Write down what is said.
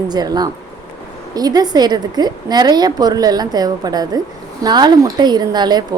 செஞ்சிடலாம். இதை செய்கிறதுக்கு நிறைய பொருள் எல்லாம் தேவைப்படாது. 4 முட்டை இருந்தாலே போதும்.